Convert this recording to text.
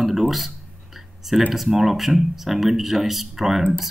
On the doors, select a small option. So I'm going to just draw a